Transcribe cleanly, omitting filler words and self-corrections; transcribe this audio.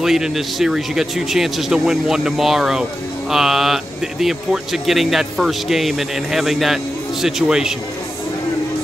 Lead in this series. You got two chances to win one tomorrow. The importance of getting that first game and having that situation.